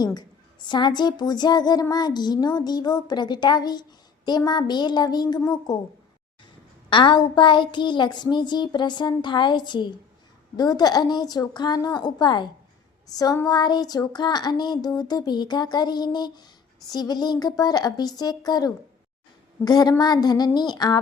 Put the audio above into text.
સાંજે પૂજા ઘરમાં ઘીનો દીવો પ્રગટાવી તેમાં બે લવિંગ મૂકો. આ ઉપાયથી લક્ષ્મીજી પ્રસન્ન થાય છે. દૂધ અને ચોખાનો ઉપાય. સોમવારે ચોખા અને દૂધ ભેગા કરીને શિવલિંગ પર અભિષેક કરો. ઘરમાં ધનની.